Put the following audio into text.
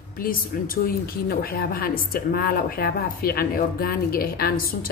Please, cuntooyinkiina waxyaabahan isticmaala, waxyaabaha fiican ee organic-ga ah aan sunta.